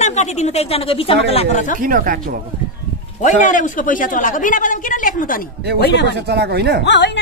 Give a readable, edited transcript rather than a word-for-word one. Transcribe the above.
काटिदिनु त एकजनाको बिचमा लागेको रहेछ। किन काट्नु भएको? होइन अरे, उसको पैसा चलाएको बिना पैसा किन लेख्नु त नि? ए, उसको पैसा चलाएको होइन? होइन।